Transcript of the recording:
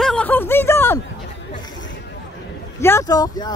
Gezellig of niet dan? Ja toch? Ja.